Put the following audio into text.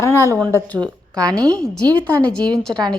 కారణాలు ఉండొచ్చు, కానీ జీవితాన్ని జీవించటానికి.